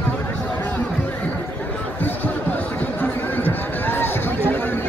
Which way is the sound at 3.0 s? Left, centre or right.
Left.